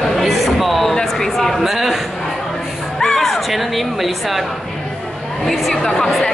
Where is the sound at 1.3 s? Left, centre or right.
Centre.